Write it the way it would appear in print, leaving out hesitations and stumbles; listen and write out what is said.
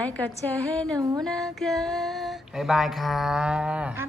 ค์กดแชร์ให้หนูนะคะ บ๊ายบายค่ะ